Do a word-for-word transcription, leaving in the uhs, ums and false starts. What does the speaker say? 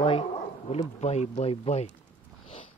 Bye. बोले bye bye bye.